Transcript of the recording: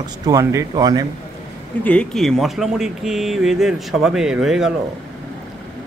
200 1M। কিন্তু এ কি মশলা মুড়ি কি এদের স্বভাবে রয়ে গেল?